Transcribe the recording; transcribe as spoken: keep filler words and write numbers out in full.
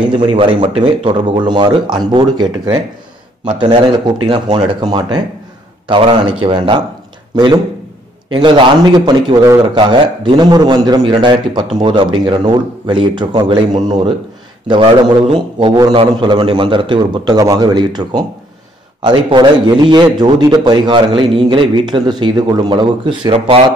ஐந்து மணி வரை மட்டுமே தொடர்பு கொள்ளுமாறு அன்போடு கேட்டுக்கிறேன். மற்ற நேரங்களை கூப்பிட்டீங்கன்னா ஃபோன் எடுக்க மாட்டேன், தவறாக நினைக்க வேண்டாம். மேலும் எங்களது ஆன்மீக பணிக்கு உதவுவதற்காக தினமொரு மந்திரம் இரண்டாயிரத்தி பத்தொம்போது அப்படிங்கிற நூல் வெளியிட்டிருக்கோம். விலை முந்நூறு. இந்த வருடம் முழுவதும் ஒவ்வொரு நாளும் சொல்ல வேண்டிய மந்திரத்தை ஒரு புத்தகமாக வெளியிட்டிருக்கோம். அதே போல் எளிய ஜோதிட பரிகாரங்களை நீங்களே வீட்டிலிருந்து செய்து கொள்ளும் அளவுக்கு சிறப்பாக.